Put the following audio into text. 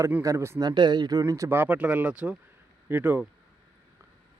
మార్గం కనిపిస్తుంది. అంటే ఇటు నుంచి బాపట్ల వెళ్ళొచ్చు, ఇటు.